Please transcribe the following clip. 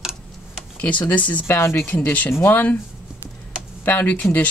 Okay, so this is boundary condition 1, boundary condition